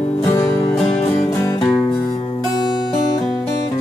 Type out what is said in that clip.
(no speech)